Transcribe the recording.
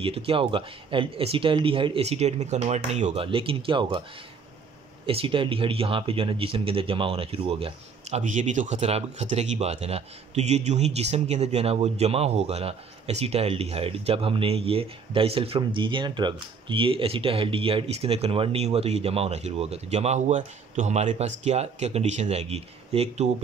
है। तो क्या होगा, एसिटाल्डिहाइड एसीटेट में कन्वर्ट नहीं होगा, लेकिन क्या होगा, एसिटाल्डिहाइड यहाँ पे जो है ना जिस्म के अंदर जमा होना शुरू हो गया। अब ये भी तो खतरे की बात है ना। तो ये जो ही जिस्म के अंदर जो है ना वो जमा होगा ना एसिटाल्डिहाइड, जब हमने ये डाइसल्फिरम दी है ना ड्रग, तो ये एसिटाल्डिहाइड इसके अंदर कन्वर्ट नहीं हुआ तो ये जमा होना शुरू हो गया। तो जमा हुआ तो हमारे पास क्या क्या कंडीशंस आएगी, एक तो।